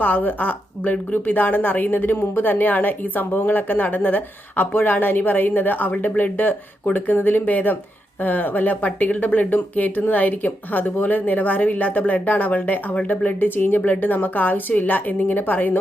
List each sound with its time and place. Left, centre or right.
0.0 s a woman's voice: left